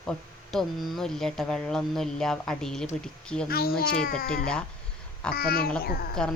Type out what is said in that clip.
ഒട്ടൊന്നുമില്ല കേട്ടോ, വെള്ളമൊന്നുമില്ല, അടിയിൽ പിടിക്കുകയൊന്നും ചെയ്തിട്ടില്ല. അപ്പോൾ നിങ്ങൾ കുക്കറിന്റെ.